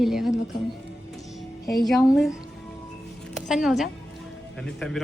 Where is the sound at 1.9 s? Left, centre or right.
Centre.